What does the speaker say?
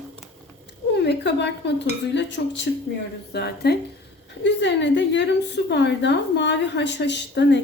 Un ve kabartma tozuyla çok çırpmıyoruz zaten. Üzerine de yarım su bardağı mavi haşhaştan.